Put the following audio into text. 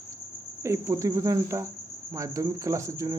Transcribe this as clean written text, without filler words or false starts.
এই প্রতিবেদনটা মাধ্যমিক ক্লাসের জন্য।